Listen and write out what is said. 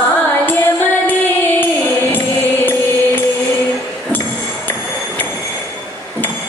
മാന്യമതേ.